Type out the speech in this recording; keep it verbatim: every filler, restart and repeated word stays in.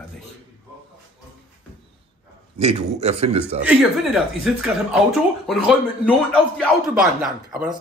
Nicht. Nee, du erfindest das. Ich erfinde das. Ich sitze gerade im Auto und räume mit Not auf die Autobahn lang. Aber das